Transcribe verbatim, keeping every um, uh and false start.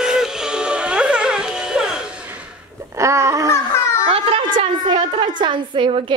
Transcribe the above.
Ah, otra chance, otra chance, porque